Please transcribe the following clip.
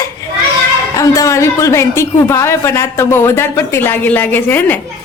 આમ તમારા વિપુલભાઈ તીખું ભાવે, પણ આજ તો બહુ વધારે પડતી લાગે છે ને.